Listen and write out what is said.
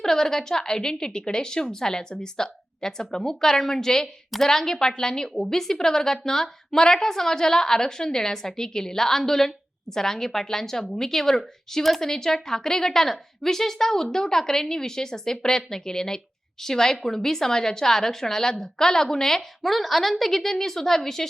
प्रवर्गाच्या आयडेंटिटीकडे शिफ्ट झाल्याचं दिसतं. त्याचं प्रमुख कारण म्हणजे जरांगे पाटलांनी ओबीसी प्रवर्गातनं मराठा समाजाला आरक्षण देण्यासाठी केलेलं आंदोलन. जरांगे पाटलांच्या भूमिकेवरून शिवसेनेच्या ठाकरे गटानं, विशेषतः उद्धव ठाकरेंनी विशेष असे प्रयत्न केले नाहीत. शिवाय कुणबी समाजाच्या आरक्षणाला धक्का लागू नये म्हणून अनंत गीतेंनी सुद्धा विशेष